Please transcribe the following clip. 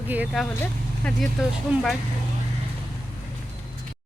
গিয়ে তাহলে, আজকে তো সোমবার।